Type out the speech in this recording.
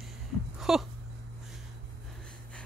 Oh.